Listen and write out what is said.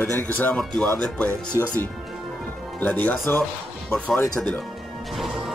Voy a tener que usar amortiguador después, sí o sí. Latigazo, por favor, échatelo.